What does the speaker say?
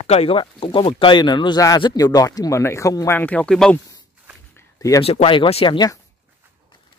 Cây các bạn, cũng có một cây là nó ra rất nhiều đọt nhưng mà lại không mang theo cái bông. Thì em sẽ quay các bác xem nhé.